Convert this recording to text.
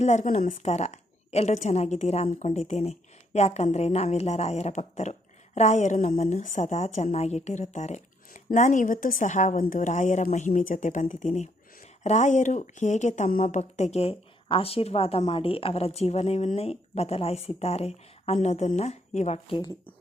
ಎಲ್ಲರಿಗೂ ನಮಸ್ಕಾರ. ಎಲ್ಲರೂ ಚೆನ್ನಾಗಿದ್ದೀರಾ ಅಂದ್ಕೊಂಡಿದ್ದೇನೆ. ಯಾಕಂದರೆ ನಾವೆಲ್ಲ ರಾಯರ ಭಕ್ತರು. ರಾಯರು ನಮ್ಮನ್ನು ಸದಾ ಚೆನ್ನಾಗಿಟ್ಟಿರುತ್ತಾರೆ. ನಾನು ಇವತ್ತು ಸಹ ಒಂದು ರಾಯರ ಮಹಿಮೆ ಜೊತೆ ಬಂದಿದ್ದೀನಿ. ರಾಯರು ಹೇಗೆ ತಮ್ಮ ಭಕ್ತಿಗೆ ಆಶೀರ್ವಾದ ಮಾಡಿ ಅವರ ಜೀವನವನ್ನೇ ಬದಲಾಯಿಸಿದ್ದಾರೆ ಅನ್ನೋದನ್ನು ಇವಾಗ ಕೇಳಿ.